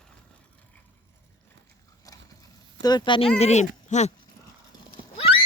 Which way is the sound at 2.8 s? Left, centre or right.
Left.